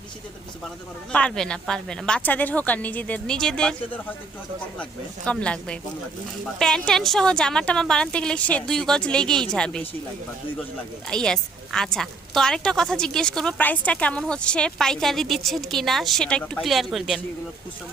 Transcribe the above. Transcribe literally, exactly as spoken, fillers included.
নিচে দিয়ে তো কিছু বানাতে পারবে না। পারবে না, পারবে না। বাচ্চাদের হোক আর নিজেদের নিজেদের। বাচ্চাদের হয়তো একটু হয়তো কম লাগবে। কম লাগবে। কম লাগবে, হ্যাঁ, বাচ্চাদের। প্যান্ট ট্যান্ট সহ জামা টামা বানাতে গেলে সে দুই গজ লেগেই যাবে। বেশি লাগে বা দুই গজ লাগে। ইয়েস। আচ্ছা, তো আরেকটা কথা জিজ্ঞেস করবো, প্রাইসটা কেমন হচ্ছে, পাইকারি দিচ্ছেন কিনা সেটা একটু ক্লিয়ার করে দেন। এগুলো খুচরা।